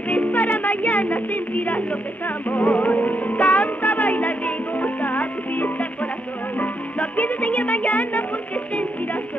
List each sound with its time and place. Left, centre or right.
0.3 s music: left